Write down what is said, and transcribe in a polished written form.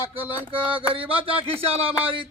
कलंक गरीबाच्या खिशाला मारी.